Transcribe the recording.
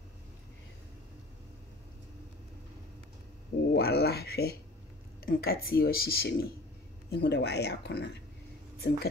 Voila, hwɛ, nkatse yi ɔhyehyɛ mu yi, ihu dɛ ɔayɛ akɔnɔ a. Ntsi.